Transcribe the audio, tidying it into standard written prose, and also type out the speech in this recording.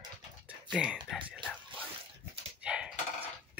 Then that's your level. Yeah.